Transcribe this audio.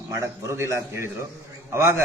ಮಾಡಕ್ ಬರೋದಿಲ್ಲ ಅಂತ ಹೇಳಿದ್ರು. ಅವಾಗ.